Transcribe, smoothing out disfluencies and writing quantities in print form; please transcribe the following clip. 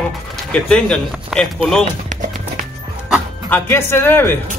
Que tengan espolón. ¿A qué se debe?